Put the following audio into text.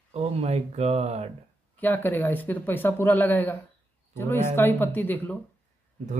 Oh my God, क्या करेगा इस पे तो पैसा पूरा लगाएगा। चलो इसका भी पत्ती देख लो।